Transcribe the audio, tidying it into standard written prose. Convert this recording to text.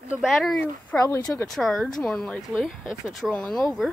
The battery probably took a charge, more than likely, if it's rolling over.